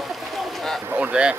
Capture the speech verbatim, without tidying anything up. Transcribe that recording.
Ôn rẻ.